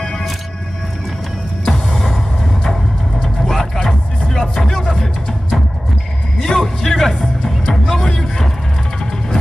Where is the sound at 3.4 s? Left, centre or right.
Centre.